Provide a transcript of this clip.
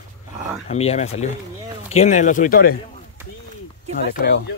A mí ya me salió. ¿Quiénes? ¿Los suscriptores? No le creo.